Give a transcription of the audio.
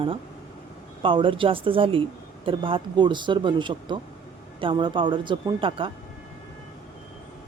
Powder जास्त झाली तर भात गोडसर बनू शकतो, त्यामुळं पावडर जपून टाका.